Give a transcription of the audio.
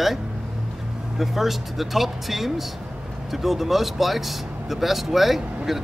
Okay? The top teams to build the most bikes the best way, we're going to